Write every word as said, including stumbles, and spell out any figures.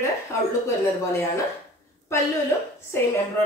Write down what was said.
Outlook വരുന്നത് പോലെയാണ്. പല്ലുവിലും same embroidery.